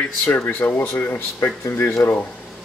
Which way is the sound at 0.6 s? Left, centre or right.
Left.